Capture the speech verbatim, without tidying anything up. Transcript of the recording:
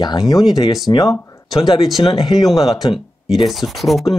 양이온이 되겠으며 전자 배치는 헬륨과 같은 일 에스 투로 끝.